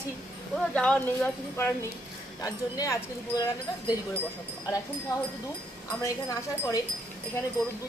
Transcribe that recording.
কোথাও যাওয়ার নেই বা কিছু করার নেই, তার জন্যে আজকে দুপুরবেলা রান্নাটা দেরি করে বসাবো। আর এখন খাওয়া হচ্ছে দুধ। আমরা এখানে আসার পরে এখানে গরুর দুধ।